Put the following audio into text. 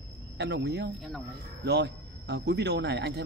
Em đồng ý không? Em đồng ý. Rồi, cuối video này anh thay.